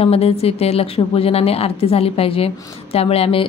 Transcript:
मध्येच इथे लक्ष्मीपूजन आणि आरती झाली पाहिजे, त्यामुळे आम्ही.